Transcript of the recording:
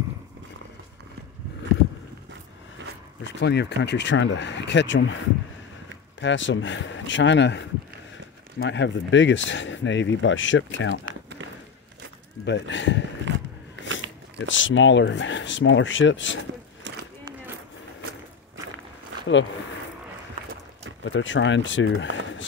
There's plenty of countries trying to catch them, pass them. China might have the biggest navy by ship count, but it's smaller ships. Hello. But they're trying to